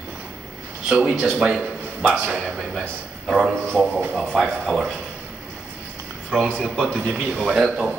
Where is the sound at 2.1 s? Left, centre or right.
Centre.